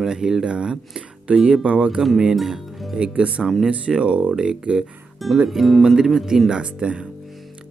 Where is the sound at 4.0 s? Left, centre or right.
Right.